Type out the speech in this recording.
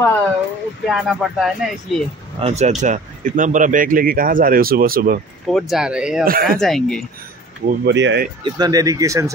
उठ के आना पड़ता है ना, इसलिए। अच्छा, इतना बड़ा बैग लेके कहाँ जा रहे हो सुबह सुबह? कोर्ट जा रहे हैं और कहाँ जाएंगे? वो भी बढ़िया है, इतना डेडिकेशन।